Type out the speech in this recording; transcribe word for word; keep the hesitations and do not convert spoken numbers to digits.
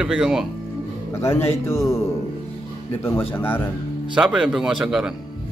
Pegang uang? Katanya itu di penguasa anggaran. Siapa yang penguasa anggaran?